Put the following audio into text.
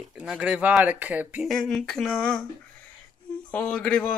Nagrywarkę. Piękna. Nagrywa.